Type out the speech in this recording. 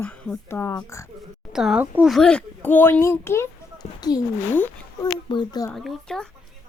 Отак. Так, уже коніки, кіні вибираються.